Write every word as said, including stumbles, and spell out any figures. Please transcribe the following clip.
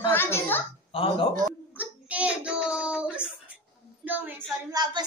हाँ दे दो। हाँ गाओ। कुत्ते दोस्त दो मिनट, सॉरी वापस।